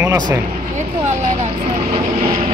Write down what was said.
কেমন আছেন? এই তো আল্লাহ রাখছে।